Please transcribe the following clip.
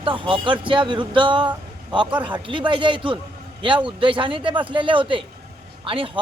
तर हॉकरच्या विरुद्ध हॉकर हटली पाहिजे इथून या उद्देशाने ते बसलेले होते आणि.